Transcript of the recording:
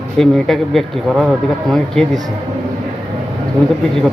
এই মেয়েটাকে বিক্রি করার অধিকার তোমাকে কে দিছে? তুমি তো বিক্রি করতে।